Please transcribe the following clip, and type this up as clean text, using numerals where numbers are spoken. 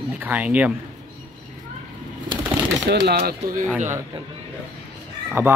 दिखाएंगे हम। इसमें लाख को भी। अब।